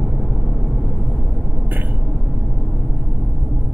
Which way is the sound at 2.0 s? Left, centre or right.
Centre.